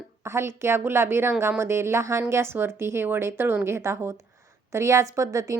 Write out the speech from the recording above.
हलक्या गुलाबी रंगामध्ये लहान गॅसवरती हे वडे तळून घेत आहोत. तर याच पद्धतीने.